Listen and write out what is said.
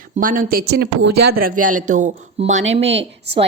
మనం తెచ్చిన పూజా ద్రవ్యాలతో మనమే.